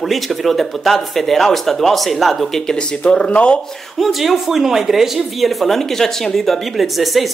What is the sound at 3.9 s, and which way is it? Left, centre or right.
Speech, centre.